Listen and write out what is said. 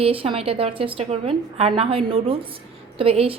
এই সেমাইটা দেওয়ার চেষ্টা করবেন, আর না হয় নুডলস। তবে এই